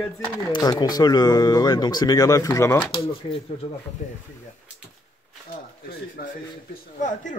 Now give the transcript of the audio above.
Un console, ouais, donc c'est Mega Drive plus Jama. Quello che ti ho già dato a te, figa. Ah, sì, ma Guarda, tira.